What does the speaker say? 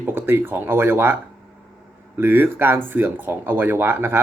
ปกติของอวัยวะ หรือการเสื่อมของอวัยวะนะครับ